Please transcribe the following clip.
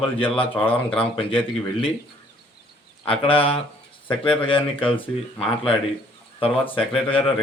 జిల్లా చోడవరం గ్రామ పంచాయతీకి వెళ్ళి అక్కడ సెక్రటరీ గారిని కలిసి మాట్లాడి తర్వాత సెక్రటరీ గారు.